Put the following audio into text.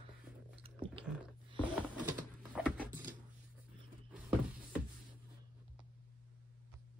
Thank you.